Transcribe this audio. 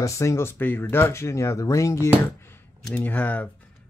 A single speed reduction, you have the ring gear, and then you have